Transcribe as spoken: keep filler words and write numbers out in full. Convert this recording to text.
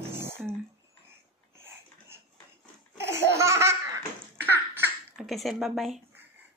Hmm. Okay, say bye-bye.